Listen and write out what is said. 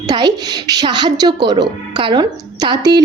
তাই সাহায্য করো, কারণ তাতেই।